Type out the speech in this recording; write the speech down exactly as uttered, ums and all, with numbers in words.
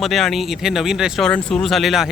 मध्ये आणि इथे नवीन रेस्टॉरंट सुरू झालेलं आहे.